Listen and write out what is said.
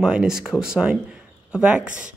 Minus cosine of x.